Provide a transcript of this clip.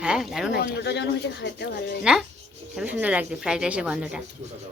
হ্যাঁ, দারুণ হয়েছে। গন্ধটা যেমন হয়েছে, খেতেও ভালো হয়েছে। না, হেবি সুন্দর লাগছে ফ্রাইড রাইসের গন্ধটা।